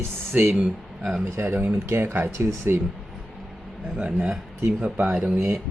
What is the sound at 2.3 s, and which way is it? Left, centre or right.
Speech, right.